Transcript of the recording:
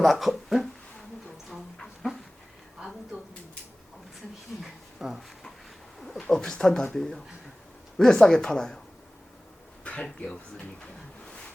막, 응? 아무도 없는 공성인가? 비슷한 답이에요. 왜 싸게 팔아요? 팔 게 없으니까.